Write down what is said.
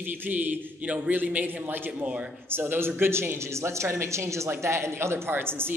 PvP, you know, really made him like it more. So those are good changes. Let's try to make changes like that in the other parts and see